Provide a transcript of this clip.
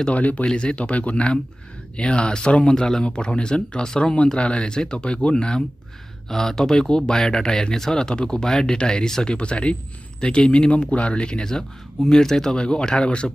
तहले पहिले चाहिँ तपाईँको नाम यहाँ श्रम मन्त्रालयमा पठाउनेछन् र श्रम मन्त्रालयले चाहिँ तपाईँको नाम, तपाईँको बायोडाटा हेर्नेछ र तपाईँको बायोडाटा हेरिसके पछाडि त्यहाँ केही मिनिमम कुराहरू लेखिनेछ। उमेर चाहिँ तपाईँको 18 वर्ष।